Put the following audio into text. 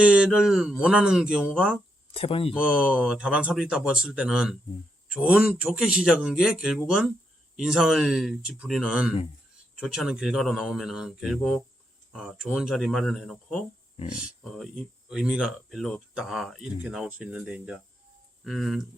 못 하는 경우가 태반이죠. 뭐 다반사로 있다 봤을 때는 좋게 시작한 게 결국은 인상을 찌푸리는 좋지 않은 결과로 나오면은 결국 좋은 자리 마련해 놓고 의미가 별로 없다 이렇게 나올 수 있는데 이제.